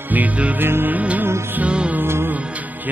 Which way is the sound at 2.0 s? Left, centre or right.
Right.